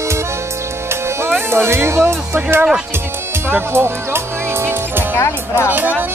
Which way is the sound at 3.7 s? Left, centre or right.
Right.